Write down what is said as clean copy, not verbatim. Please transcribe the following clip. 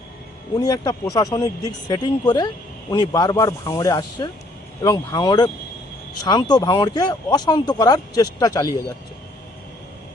উনি একটা প্রশাসনিক দিক সেটিং করে উনি বারবার ভাঙড়ে আসছে এবং ভাঙড়ে শান্ত ভাঙড়কে অশান্ত করার চেষ্টা চালিয়ে যাচ্ছে।